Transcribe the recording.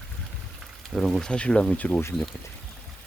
이런 거 사시려면 이쪽으로 오시면 될 것 같아요.